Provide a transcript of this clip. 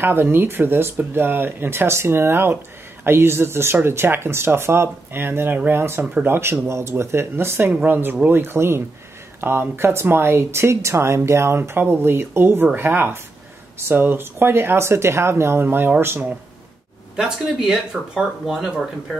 Have a need for this, but in testing it out, I used it to start tacking stuff up, and then I ran some production welds with it, and this thing runs really clean. Cuts my TIG time down probably over half. So it's quite an asset to have now in my arsenal. That's going to be it for part one of our comparison.